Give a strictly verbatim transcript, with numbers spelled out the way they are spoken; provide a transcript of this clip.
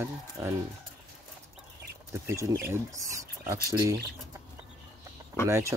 And the pigeon eggs, actually, when I check.